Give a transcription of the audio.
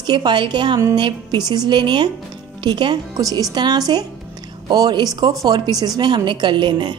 इसके फाइल के हमने पीसेस लेने हैं, ठीक है, कुछ इस तरह से, और इसको 4 पीसेस में हमने कर लेना है।